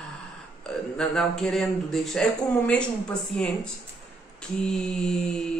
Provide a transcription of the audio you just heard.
Não querendo deixar. É como mesmo um paciente que.